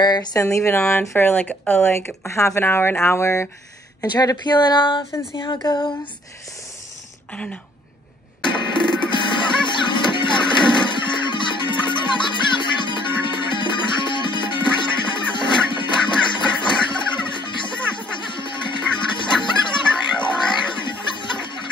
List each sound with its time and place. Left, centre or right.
0.0 s speech: left
0.4 s speech: left
4.1 s speech: left
5.7 s a sound: left
8.4 s music: left